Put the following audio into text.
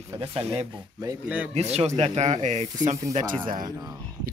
That's a label. Maybe This shows that it is something that is.